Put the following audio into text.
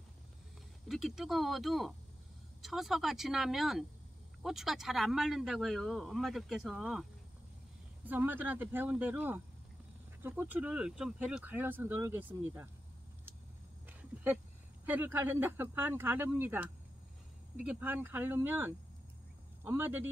이렇게 뜨거워도 처서가 지나면 고추가 잘 안 마른다고 해요, 엄마들께서. 그래서 엄마들한테 배운 대로 저 고추를 좀 배를 갈라서 널겠습니다. 배를 가른다, 반 가릅니다. 이렇게 반 가르면 엄마들이.